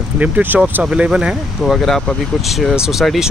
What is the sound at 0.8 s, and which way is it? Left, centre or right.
Speech, centre.